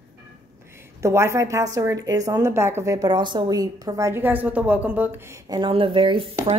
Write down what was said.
The Wi-Fi password is on the back of it, but also we provide you guys with a welcome book, and on the very front